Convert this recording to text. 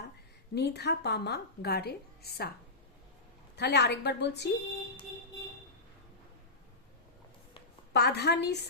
নি ধা পা মা গা রে সা। তাহলে আরেকবার বলছি, পাধানি।